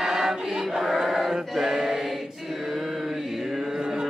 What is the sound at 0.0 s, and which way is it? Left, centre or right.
Choir, centre.